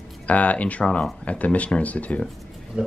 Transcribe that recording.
In Toronto, at the Michener Institute.